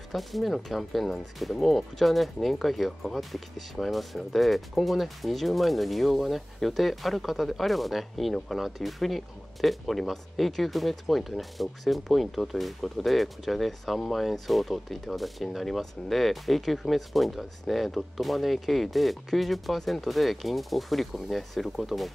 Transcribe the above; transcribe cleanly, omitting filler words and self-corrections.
2つ目のキャンペーンなんですけども、こちらね、年会費がかかってきてしまいますので、今後ね、20万円の利用がね、予定ある方であればね、いいのかなというふうに思っております。永久不滅ポイントね、6000ポイントということで、こちらね、3万円相当といった形になりますんで、永久不滅ポイントはですね、ドットマネー経由で 90% で銀行振込ね、することも